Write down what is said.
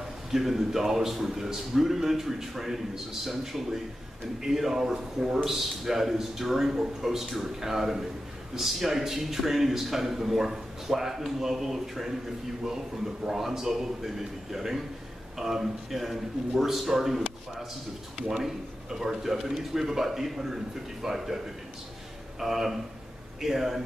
Given the dollars for this, rudimentary training is essentially an 8-hour course that is during or post your academy. The CIT training is kind of the more platinum level of training, if you will, from the bronze level that they may be getting. And we're starting with classes of 20 of our deputies. We have about 855 deputies. And